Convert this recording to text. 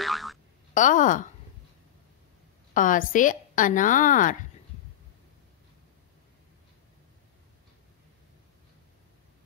आ से अनार।